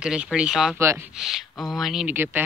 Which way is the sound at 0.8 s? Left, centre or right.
Right.